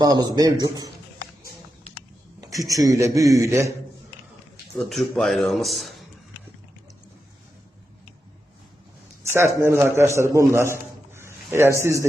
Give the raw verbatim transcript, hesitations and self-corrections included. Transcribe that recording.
Mutfağımız mevcut. Küçüğüyle büyüğüyle bu da Türk bayrağımız. Serpmemiz arkadaşlar bunlar. Eğer siz de